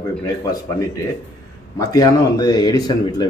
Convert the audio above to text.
போய் பிரேக்ஃபாஸ்ட் பண்ணிவிட்டு மத்தியானம் வந்து எடிசன் வீட்டில்.